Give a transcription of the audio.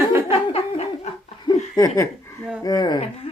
เออ